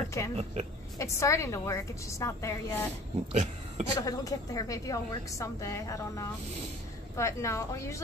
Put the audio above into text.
Working. It's starting to work. It's just not there yet. It'll get there. Maybe I'll work someday. I don't know. But no, usually.